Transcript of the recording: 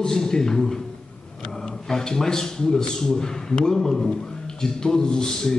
Interior, a parte mais pura sua, o âmago de todos os seres.